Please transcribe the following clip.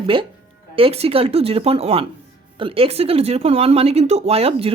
X equal to 0.1। তাহলে x equal to 0.1 মানে কিন্তু ওয়াই অফ 0।